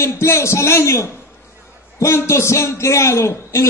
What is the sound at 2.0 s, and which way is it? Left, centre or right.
A man's voice, left.